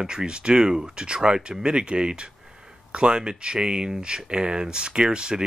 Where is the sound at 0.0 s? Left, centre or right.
Centre.